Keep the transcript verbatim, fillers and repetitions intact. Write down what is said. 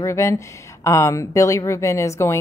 Um, bilirubin is going